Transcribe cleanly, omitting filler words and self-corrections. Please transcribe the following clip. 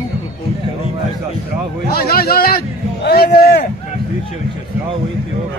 Ajde, ajde, ajde! Ajde! Krstićević je strahu iti.